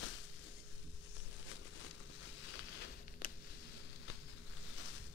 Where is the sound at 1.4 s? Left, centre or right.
Left.